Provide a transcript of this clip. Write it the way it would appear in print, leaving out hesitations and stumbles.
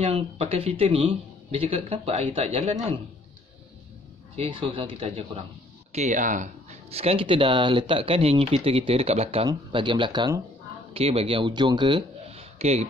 Yang pakai filter ni, dia cakap kenapa air tak jalan kan? Okay, so sekarang kita ajar korang. Okay, sekarang kita dah letakkan hanging filter kita dekat belakang, bahagian belakang. Okay, bahagian ujung ke. Okay,